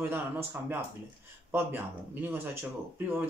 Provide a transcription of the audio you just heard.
Veterano non scambiabile. Poi abbiamo Milinkovic Savic, primo.